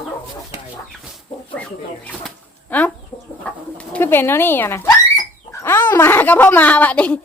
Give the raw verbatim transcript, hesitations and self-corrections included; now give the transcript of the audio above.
เอ้า คือเป็นแล้วนี่อ่ะนะ เอ้ามาก็พ่อมาบัดนี้